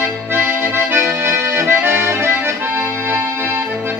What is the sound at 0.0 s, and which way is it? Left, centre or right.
Accordion, right.